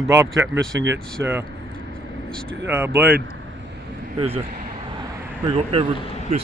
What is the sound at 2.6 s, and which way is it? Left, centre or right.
Speech, centre.